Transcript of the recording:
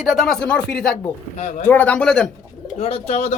এটা দাম আজকে নর ফ্রি থাকবো। হ্যাঁ ভাই। জোড়াটা দাম বলে দেন। জোড়ার চাওয়া দাম।